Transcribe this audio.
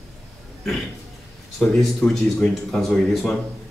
So this 2g is going to cancel with this one.